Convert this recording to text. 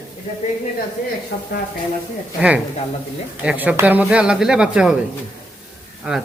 এটা প্রেগনেন্ট আছে, এক সপ্তাহ টাইম আছে। এক সপ্তাহের মধ্যে আল্লাহ দিলে। এক সপ্তাহের মধ্যে আল্লাহ দিলে বাচ্চা হবে।